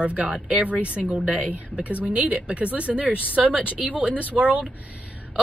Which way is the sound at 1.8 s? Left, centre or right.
Right.